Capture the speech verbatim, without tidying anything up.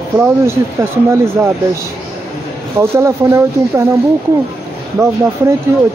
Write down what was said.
Fraldas personalizadas. O telefone é oito um Pernambuco, nove na frente, oito.